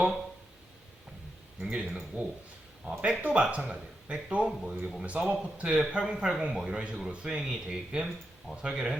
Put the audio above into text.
연결이 되는 거고 back도 마찬가지예요. Back도 뭐 여기 보면 서버 포트 8080 뭐 이런 식으로 수행이 되게끔 설계를 해.